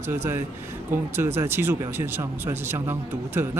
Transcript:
这个在技术表现上算是相当独特。